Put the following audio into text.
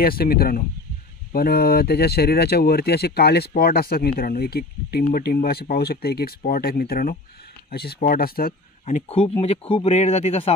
असते मित्रांनो, पण त्याच्या शरीराच्या वरती असे काळे स्पॉट असतात मित्रांनो. एक एक टिंब टिंब असे पाहू शकता, एक एक स्पॉट आहेत मित्रांनो, असे स्पॉट असतात. आणि खूप म्हणजे खूप रेअर जातीचा साप.